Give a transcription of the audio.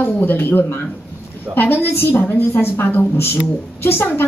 55的理论吗？7%、38%跟55%，就像刚。